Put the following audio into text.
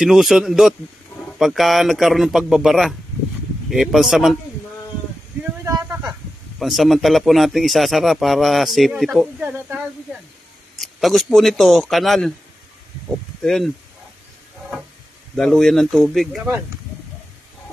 Sinusundot pagka nagkaroon ng pagbabara. Eh, pansamantala po natin isasara para safety po. Tagos po nito, kanal. O, ayun. Daluyan ng tubig.